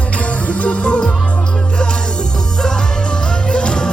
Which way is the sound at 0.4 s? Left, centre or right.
Left.